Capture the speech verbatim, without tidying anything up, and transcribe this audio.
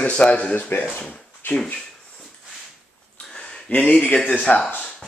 The size of this bathroom. It's huge. You need to get this house.